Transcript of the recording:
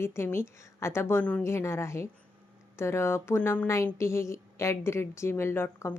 इथे मी आता बनवून घेणार आहे. तर poonam90 हे @gmail.com.